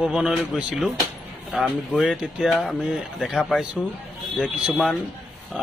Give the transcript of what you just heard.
ভৱনলৈ গৈছিলোঁ। আমি গৈয়ে তেতিয়া আমি দেখা পাইছোঁ যে কিছুমান।